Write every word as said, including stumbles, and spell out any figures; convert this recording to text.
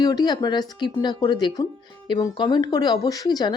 ভিডিওটি আপনারা স্কিপ না করে দেখুন এবং কমেন্ট করে অবশ্যই জানান।